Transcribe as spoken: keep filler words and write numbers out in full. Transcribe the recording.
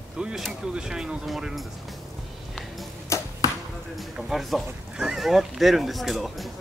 どういう心境で試合に臨まれるんですか？頑張るぞと思って出るんですけど。